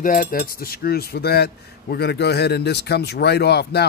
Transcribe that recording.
That's the screws for that. We're going to go ahead and this comes right off. Now,